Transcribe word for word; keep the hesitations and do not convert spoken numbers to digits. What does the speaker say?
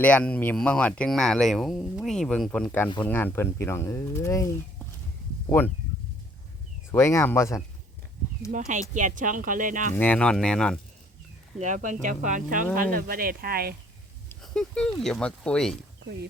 เลียนมิมมาหอดเที่ยงหน้าเลยโอ้ยเบิ่งผลการผลงานเพิ่นพี่น้องเอ้ยอ้วนสวยงามบ่ซั่น บ่ให้เกียรติช่องเขาเลยเนาะ แน่นอนแน่นอน เดี๋ยวเพิ่งเจ้าของช่องเขาเลยบ่ได้ถ่าย อย่ามาคุย คุย